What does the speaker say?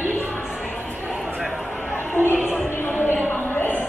Kulit seperti model.